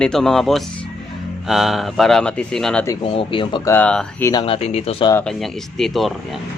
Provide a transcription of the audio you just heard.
Dito mga boss, para matisting na natin kung okay yung pagkahinang natin dito sa kanyang stator. Yan.